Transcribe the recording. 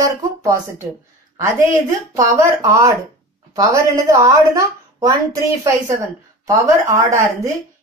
இருக்கும்? பாசிட்டிவ். அதே இது பவர் ஆடு. பவர் என்னது? ஆடுனா 1 3 5 7. பவர் ஆடா இருந்து.